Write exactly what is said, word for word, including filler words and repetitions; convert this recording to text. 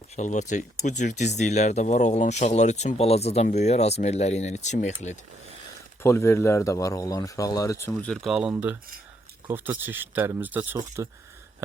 Şalvar bu cür dizliklər də var oğlan uşaqları üçün, balacadan böyüyə razmerləri ilə, içi mexlidir. Polverlər də var oğlan uşaqları üçün, bu cür qalındır. Kofta çeşidlərimiz də çoxdur.